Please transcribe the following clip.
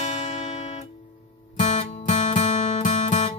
(no speech)